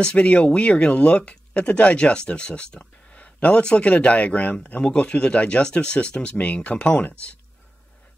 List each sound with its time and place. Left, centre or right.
0.0 s speech: left